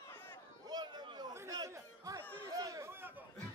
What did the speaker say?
Hold them, yo. Next.